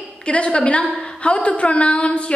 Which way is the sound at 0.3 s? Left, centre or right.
Left.